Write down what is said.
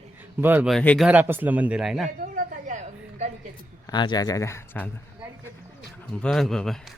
बरं बरं, हे घरापासलं मंदिर आहे ना? अच्छा अच्छा अच्छा, चालेल. बरं बरं बरं.